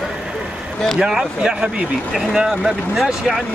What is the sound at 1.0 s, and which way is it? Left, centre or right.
Speech, centre.